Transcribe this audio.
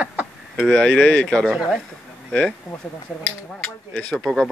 Es de aire y claro. ¿Esto? ¿Eh? ¿Cómo se conserva una semana? Eso poco a poco.